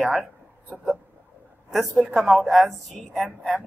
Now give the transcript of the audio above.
So this will come out as GMM.